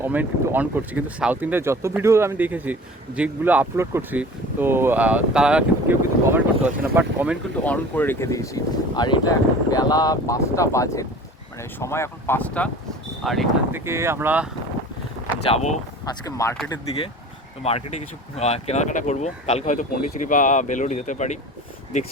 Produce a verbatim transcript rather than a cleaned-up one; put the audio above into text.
Comment কিন্তু on করছি, কিন্তু সাউথ ইন্ডিয়ার যত ভিডিও আমি দেখেছি যেগুলো আপলোড করছি, তো তারা কিন্তু কেউ কিন্তু কমেন্ট করতে পারছে না, বাট কমেন্ট কিন্তু অন করে রেখে দিয়েছি। আর এটা এখন বেলা পাঁচটা বাজে, মানে সময় এখন পাঁচটা। আর এখান থেকে আমরা যাব আজকে মার্কেটের দিকে, তো মার্কেটে কিছু কেনাকাটা করবো। কালকে হয়তো পন্ডিচেরি বা ভেলোর যেতে পারি, দেখছি।